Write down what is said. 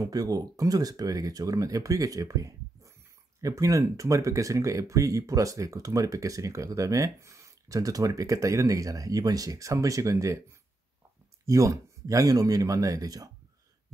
못 빼고 금속에서 빼야 되겠죠. 그러면 Fe겠죠. Fe. Fe는 두 마리 뺏겼으니까 Fe 2 플러스 될 거, 두 마리 뺏겼으니까. 그 다음에 전자 두 마리 뺏겠다 이런 얘기잖아요. 2번식. 3번식은 이제 이온, 양이온, 음이온이 만나야 되죠.